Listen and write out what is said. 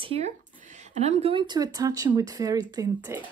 Here, and I'm going to attach them with very thin tape.